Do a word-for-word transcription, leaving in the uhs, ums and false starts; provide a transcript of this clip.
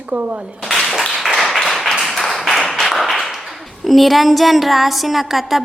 కోవాలి. నిరంజన్ రాసిన కథ.